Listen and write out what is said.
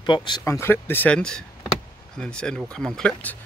Box, unclip this end, and then this end will come unclipped.